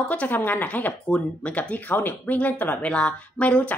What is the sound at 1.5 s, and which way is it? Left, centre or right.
Speech, left.